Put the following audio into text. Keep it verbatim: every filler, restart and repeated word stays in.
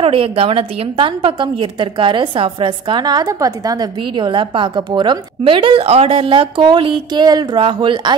கவனத்தையும் தன் பக்கம் ஈர்த்திருக்காரு சர்ஃப்ராஸ் கான். அதை பத்தி தான் இந்த வீடியோல பார்க்க போறோம். மிடில் ஆர்டர்ல கோலி, கே எல் ராகுல்,